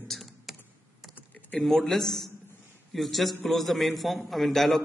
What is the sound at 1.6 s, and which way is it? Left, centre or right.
A man's voice, centre.